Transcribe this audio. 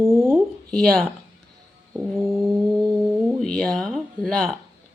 ఊయ ఊయల.